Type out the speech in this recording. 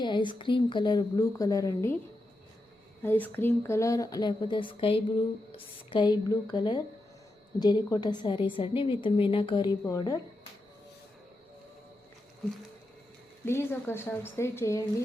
Ice cream colour, blue colour అండి. Ice cream colour లేకపోతే sky blue colour Zarikota saris అండి, with meenakari border. Please ఒక subscribe చేయండి.